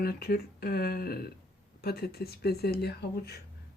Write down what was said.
Garnitür patates, bezelye, havuç.